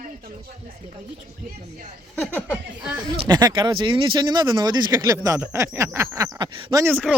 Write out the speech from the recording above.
Водичку, хлеб нам. Короче, им ничего не надо, но водичка, хлеб надо. Но они скромные.